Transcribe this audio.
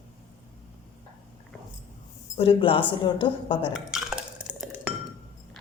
ഒരു ഗ്ലാസ്സിലോട്ട് പകരാം.